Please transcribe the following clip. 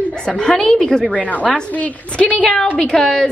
Some honey because we ran out last week. Skinny Cow because